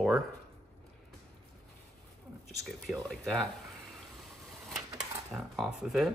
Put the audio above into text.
Just gonna peel like that. That off of it.